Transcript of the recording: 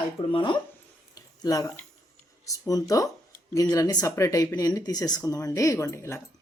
ఇప్పుడు మనం ఇలాగా స్పూన్తో గింజలన్నీ సపరేట్ అయిపోయినాయి అన్నీ తీసేసుకుందామండి. ఇగోండి ఇలాగ.